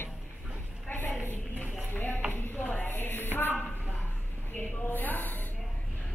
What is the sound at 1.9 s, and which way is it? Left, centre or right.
Music, left.